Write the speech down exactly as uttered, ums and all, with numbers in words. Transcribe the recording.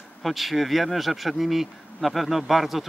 Choć wiemy, że przed nimi na pewno bardzo